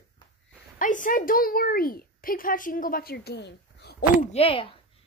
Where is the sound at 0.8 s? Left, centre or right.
Left.